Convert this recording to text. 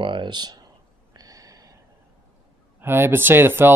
Wise. I would say the